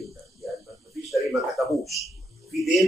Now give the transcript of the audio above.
يعني ما فيش دليل، ما كتبوش في دين.